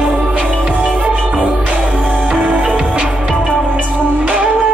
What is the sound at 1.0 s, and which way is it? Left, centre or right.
Music, right.